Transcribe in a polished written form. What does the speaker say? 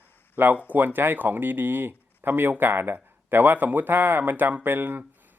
เราควรจะให้ของดีๆ ถ้ามีโอกาสอะแต่ว่าสมมุติถ้ามันจำเป็น